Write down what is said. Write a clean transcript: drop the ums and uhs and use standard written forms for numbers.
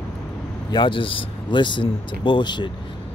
Y'all just listen to bullshit.